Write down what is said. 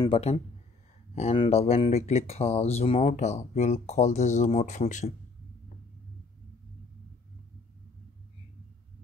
Button, and when we click zoom out, we will call the zoom out function.